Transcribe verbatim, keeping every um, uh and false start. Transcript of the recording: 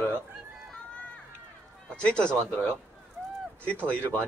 아, 트위터에서 만들어요? 트위터가 일을 많이.